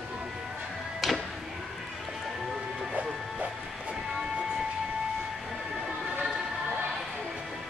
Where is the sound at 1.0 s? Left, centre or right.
Centre.